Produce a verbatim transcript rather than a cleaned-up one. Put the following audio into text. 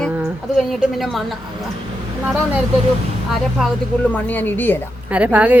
അത് കഴിഞ്ഞിട്ട് പിന്നെ മണ്ണ് നടാൻ നേരത്തെ ഒരു അരഭാഗത്തിൽ കൂടുതൽ മണ്ണ് ഞാൻ ഇടിയല. അരഭാഗം.